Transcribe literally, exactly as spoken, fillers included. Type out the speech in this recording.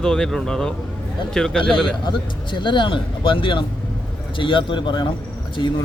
തോന്നിയിട്ടുണ്ടോ അതോ ചുരുക്കം ചിലര്? അല്ല, അത് ചിലരാണ്. അപ്പോൾ എന്ത് ചെയ്യണം? ചെയ്യാത്തവർ പറയണം, ചെയ്യുന്നവർ.